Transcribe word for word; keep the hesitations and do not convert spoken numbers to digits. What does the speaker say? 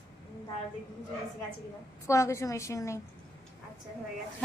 দাঁড়া দেখি কিছু মিসিং আছে কিনা। কোনো কিছু মিসিং নেই। আচ্ছা, হয়ে গেছে।